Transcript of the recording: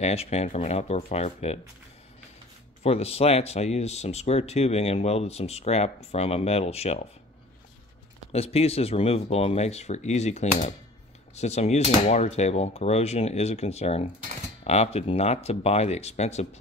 Ashpan from an outdoor fire pit. For the slats, I used some square tubing and welded some scrap from a metal shelf. This piece is removable and makes for easy cleanup. Since I'm using a water table, corrosion is a concern. I opted not to buy the expensive